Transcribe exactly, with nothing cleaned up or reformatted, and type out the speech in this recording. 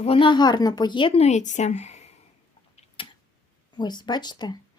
Вона гарно поєднується. Ось, бачите?